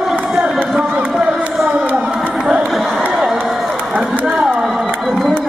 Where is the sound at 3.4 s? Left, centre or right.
Centre.